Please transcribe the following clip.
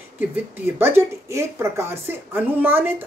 कि वित्तीय बजट एक प्रकार से अनुमानित